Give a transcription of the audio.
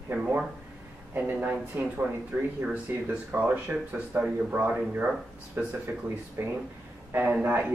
Him more. And in 1923, he received a scholarship to study abroad in Europe, specifically Spain. And that